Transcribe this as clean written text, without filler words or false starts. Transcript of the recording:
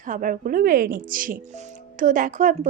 খাবারগুলো বেড়ে নিচ্ছি। তো দেখো আমি।